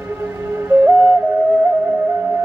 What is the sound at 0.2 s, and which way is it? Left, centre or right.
Music, right.